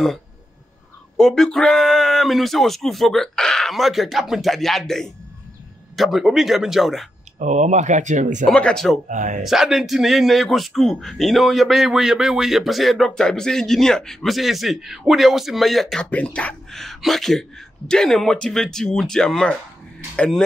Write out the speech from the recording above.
No obi koraa menim sɛ wɔ sukuufoɔ koraa, ah, Michael carpenter deɛ adɛn carpenter obi nka bi nkyerɛ wo da. Ɔmo aka kyerɛ me saa. Ɔmo aka kyerɛ wo saa adɛn nti na yɛn nyinaa yɛkɔ sukuu, yɛbɛyɛ wei, yɛbɛyɛ wei, yɛpɛ sɛ yɛ doctor, yɛpɛ sɛ yɛ engineer, yɛpɛ sɛ yɛ sei, wo deɛ wo se mɛyɛ carpenter. Michael, dɛn na motivate wo nti ama ɛnɛ?